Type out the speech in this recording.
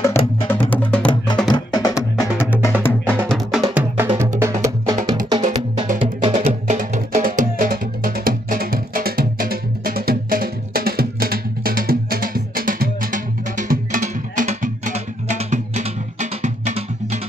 (no speech)